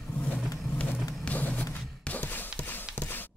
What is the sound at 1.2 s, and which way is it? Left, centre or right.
Music, left.